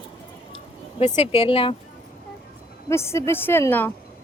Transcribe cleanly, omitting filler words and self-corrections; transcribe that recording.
Bus കിട്ടിയല്ല. Bus വന്നോ?